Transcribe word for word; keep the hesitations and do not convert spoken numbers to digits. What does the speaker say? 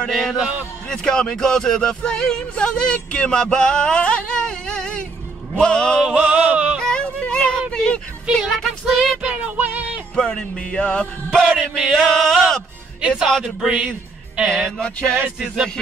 Burning up. It's coming closer, the flames are licking my body. Whoa, whoa, help me, help me, feel like I'm slipping away. Burning me up, burning me up. It's hard to breathe, and my chest is a